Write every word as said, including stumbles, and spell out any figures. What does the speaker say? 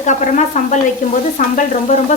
அதுக்கப்புறமா சம்பல் வைக்கும்போது சம்பல் ரொம்ப ரொம்ப.